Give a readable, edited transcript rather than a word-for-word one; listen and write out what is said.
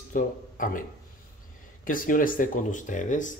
Amén. Que el Señor esté con ustedes.